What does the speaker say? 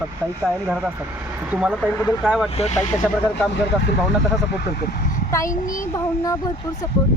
ताई कायम घरात असतात, तर तुम्हाला ताईंबद्दल काय वाटतं? ताई कशा प्रकारे काम करत असतील? भाऊंना कसा सपोर्ट करते? ताईंनी भाऊंना भरपूर सपोर्ट.